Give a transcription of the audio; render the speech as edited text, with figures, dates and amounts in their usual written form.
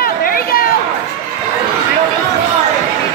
There you go.